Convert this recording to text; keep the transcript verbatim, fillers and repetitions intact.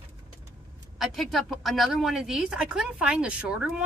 I picked up another one of these. I couldn't find the shorter one.